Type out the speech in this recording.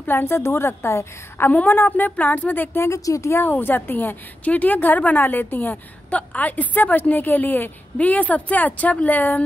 Plant से दूर रखता है। अमूमन आप अपने प्लांट्स में देखते हैं कि चींटियां हो जाती हैं, चींटियां घर बना लेती हैं, तो इससे बचने के लिए भी ये सबसे अच्छा।